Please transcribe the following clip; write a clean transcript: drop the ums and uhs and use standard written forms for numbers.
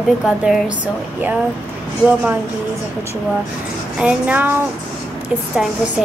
Big others, so yeah, Glow Monkeys, Apachuwa. And now it's time for